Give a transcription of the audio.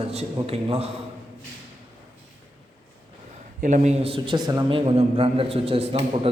ஓகேங்களா? எல்லாமே சுவிட்சஸ் எல்லாமே கொஞ்சம் பிராண்டட் சுவிட்சஸ் தான் போட்டு.